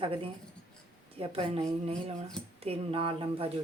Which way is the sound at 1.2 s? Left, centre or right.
Right.